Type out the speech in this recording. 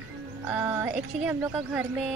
Actually हम लोग का घर में।